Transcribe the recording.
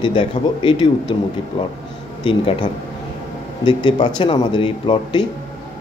দেখাবো, এটি উত্তরমুখী প্লট, 3 কাঠার। দেখতে পাচ্ছেন আমাদের এই প্লটটি।